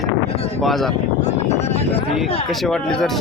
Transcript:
बाजार. तर ती कशी वाटली जर.